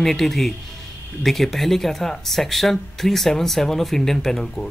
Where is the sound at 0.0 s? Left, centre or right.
Centre.